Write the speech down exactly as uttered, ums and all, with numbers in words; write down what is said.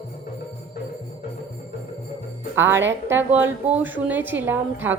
আর একটা গল্পও শুনেছিলাম।